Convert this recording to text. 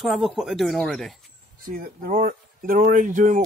Go have a look what they're doing already. See, they're already doing what